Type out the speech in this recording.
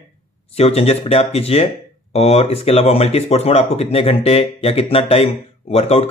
Save changes पर tap कीजिए और इसके अलावा multi sports mode आपको कितने घंटे या कितना टाइम वर्कआउट।